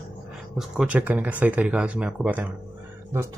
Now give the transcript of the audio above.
उसको चेक करने का सही तरीका आज मैं आपको बताऊँगा। दोस्तों।